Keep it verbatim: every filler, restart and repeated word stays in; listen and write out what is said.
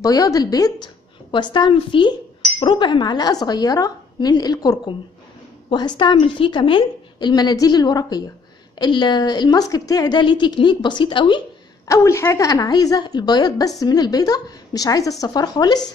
بياض البيض، واستعمل فيه ربع معلقة صغيرة من الكركم، وهستعمل فيه كمان المناديل الورقية. الماسك بتاعي ده ليه تكنيك بسيط قوي. أول حاجة أنا عايزة البياض بس من البيضة، مش عايزة الصفار خالص.